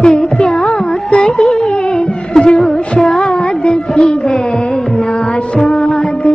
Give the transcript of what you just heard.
क्या कहिए, जो शाद भी है नाशाद।